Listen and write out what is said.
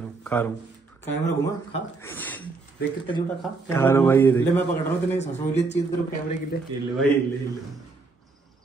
खा रहा हूँ। कैमरा घुमा, खा, देख कितना झूठा खा। खा रहा हूँ भाई, ये देख। ले मैं पकड़ रहा हूँ, तूने सहूलियत चाहिए तेरे को कैमरे के लिए। ले भाई ले ले।